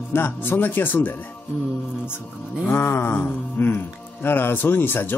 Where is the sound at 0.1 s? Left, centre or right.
Left.